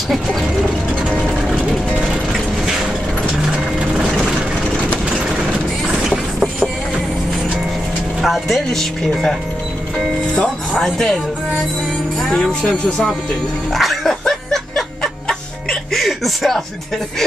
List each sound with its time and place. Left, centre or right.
0.1 s speech: centre
1.2 s vehicle: centre
2.0 s music: centre
8.2 s speech: centre
9.9 s music: centre
10.7 s speech: centre
12.2 s speech: centre
13.7 s dog: centre
15.2 s music: centre